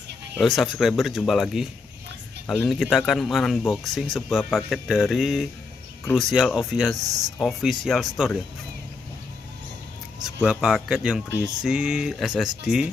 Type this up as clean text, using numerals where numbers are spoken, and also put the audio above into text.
Halo subscriber, jumpa lagi. Kali ini kita akan unboxing sebuah paket dari Crucial Official Store ya. Sebuah paket yang berisi SSD.